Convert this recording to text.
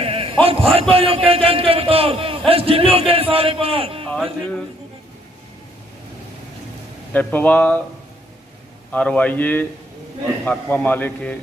और भाजपा के एजेंट के बतौर एसडीपीओ के इशारे पर आज एपवा, RYA और भाकपा माले के।